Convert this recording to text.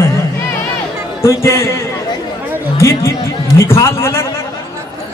तो के गीत लिखाल गलक।